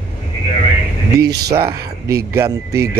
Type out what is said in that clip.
Bisa diganti.